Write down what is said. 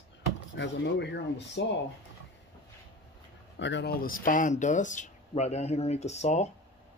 As I'm over here on the saw, I got all this fine dust right down here underneath the saw.